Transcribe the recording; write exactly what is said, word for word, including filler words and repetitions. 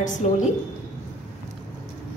Slowly.